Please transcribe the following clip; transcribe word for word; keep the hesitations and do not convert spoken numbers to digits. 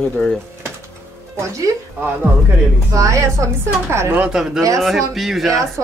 Corredor aí, ó. Pode ir? Ah, não, não quero ir ali em cima. Vai, é a sua missão, cara. Não, tá me dando é um arrepio já. É a sua